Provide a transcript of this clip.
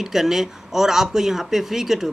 करने और आपको यहाँ पे फ्री के।